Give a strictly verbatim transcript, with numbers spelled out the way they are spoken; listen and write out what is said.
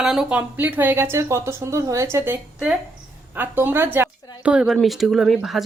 বানানো কমপ্লিট হয়ে গেছে, কত সুন্দর হয়েছে দেখতে। আর তোমরা যা তো এবার মিষ্টিগুলো আমি ভাজ।